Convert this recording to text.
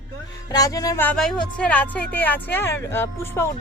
রাজনার বাবাই হচ্ছে রাজশাহীতে আছে, আর পুষ্পা।